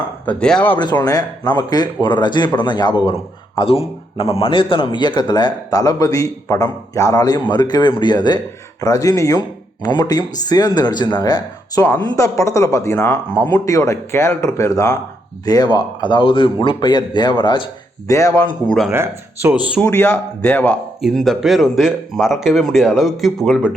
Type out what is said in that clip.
இப்போ தேவா அப்படின்னு சொன்னே நமக்கு ஒரு ரஜினி படம் தான் ஞாபகம் வரும். அதுவும் நம்ம மணிரத்னம் இயக்கத்தில் தளபதி படம் யாராலையும் மறுக்கவே முடியாது. ரஜினியும் மம்முட்டியும் சேர்ந்து நடிச்சிருந்தாங்க. ஸோ அந்த படத்தில் பார்த்தீங்கன்னா மம்முட்டியோட கேரக்டர் பேர் தான் தேவா. அதாவது முழு பெயர் தேவராஜ், தேவான்னு கூப்பிடுவாங்க. ஸோ சூர்யா தேவா இந்த பேர் வந்து மறக்கவே முடியாத அளவுக்கு புகழ்பெற்று.